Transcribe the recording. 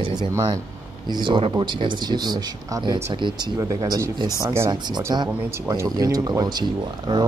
The man. This is all about Kaizer Chiefs target You are the Kaizer Chiefs fans. TS Galaxy What's your Star. comment? What's your opinion? Talk about What you are.